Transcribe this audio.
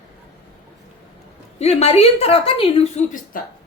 ఇది మరిగిన తర్వాత నేను చూపిస్తా.